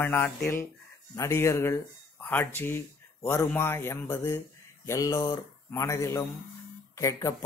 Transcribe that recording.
தமிழ்நாட்டில் நடிகர்கள் ஆட்சி வருமா என்பது எல்லோர் மனதிலும் கேட்கப்ப.